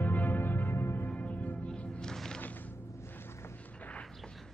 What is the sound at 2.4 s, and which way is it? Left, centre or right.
Music, left.